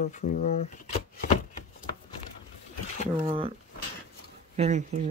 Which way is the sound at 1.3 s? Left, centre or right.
Left.